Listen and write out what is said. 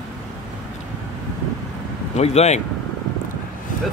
What do you think?